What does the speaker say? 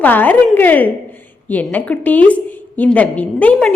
வாருங்கள். என்ன குட்டீஸ், இந்த விந்தை.